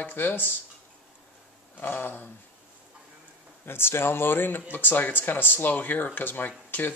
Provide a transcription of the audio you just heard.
Like this. It's downloading. It looks like it's kind of slow here because my kid.